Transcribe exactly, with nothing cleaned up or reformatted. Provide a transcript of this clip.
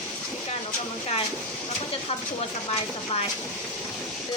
มีการออกกำลังกายเราก็จะทำตัวสบายสบายๆ